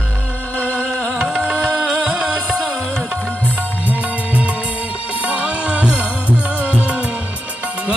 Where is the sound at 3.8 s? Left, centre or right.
Right.